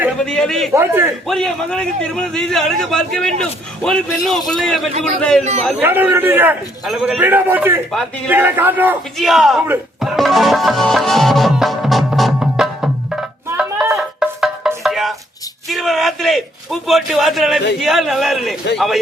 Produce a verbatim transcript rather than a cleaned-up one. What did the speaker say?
தளபதியாரே, போச்சு. ஒரு என் மகனுக்கு திருமணம் செய்து அழகு பார்க்க வேண்டும். ஒரு பெண்ணோ பிள்ளையை பெற்றுக் கொடுத்தா என்று கனவு கண்டீங்க. அளவு வீணா போச்சு. பாத்தீங்களா? நீங்களே காரணம். விஜயா. கூப்பிடு. மாமா. விஜயா, திருமண நேரத்திலே பூ போட்டு வாத்திர விஜயா நல்லா இல்லை. அவ.